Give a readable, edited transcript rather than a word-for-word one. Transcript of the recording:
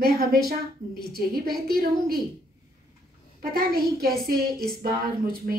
मैं हमेशा नीचे ही बहती रहूंगी। पता नहीं कैसे इस बार मुझ में।